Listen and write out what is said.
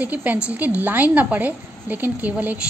कि पेंसिल की लाइन ना पड़े, लेकिन केवल एक।